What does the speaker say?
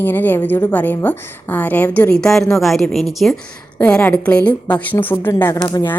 ഇങ്ങനെ രേവതിയോട് പറയുമ്പോൾ രേവതി പറയും, ഇതായിരുന്നോ കാര്യം, എനിക്ക് വേറെ അടുക്കളയിൽ ഭക്ഷണം ഫുഡ് ഉണ്ടാക്കണം, അപ്പോൾ ഞാൻ